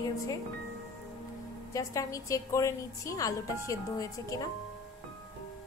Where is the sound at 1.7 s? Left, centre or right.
Centre.